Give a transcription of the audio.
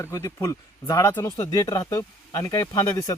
होती फुल. झाडाचं नुसतं देठ राहतं आणि काही फांद्या दिसत.